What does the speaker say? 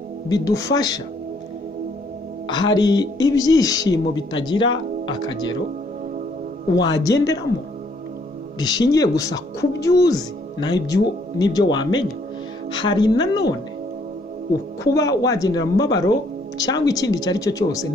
Bidufasha. Hari ibyishimo bitagira akagero wagenderamo bishingiye gusa ku byo uzi n'ibyo wamenya. Hari nanone ukuba wagendera mu mubabaro cyangwa ikindi icyo ari cyo cyose.